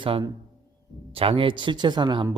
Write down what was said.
장애 칠채산을 한번.